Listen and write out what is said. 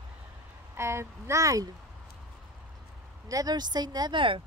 And 9. Never say never.